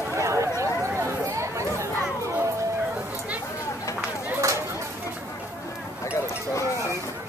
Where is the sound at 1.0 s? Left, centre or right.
Right.